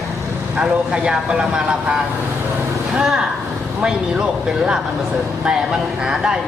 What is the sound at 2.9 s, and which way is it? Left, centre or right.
Speech, centre.